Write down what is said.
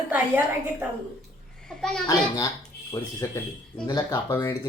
തയ്യാറാക്കി തന്നു. അല്ല, ഞാൻ ഒരു സെക്കൻഡ്. ഇന്നലെ കപ്പ മേടിച്ച്.